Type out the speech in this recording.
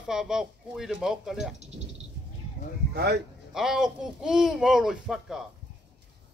Faavao kukui le maota lea. A o kūkū ma olo i faka.